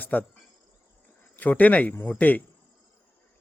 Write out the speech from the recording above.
असतात, छोटे नाही, मोठे.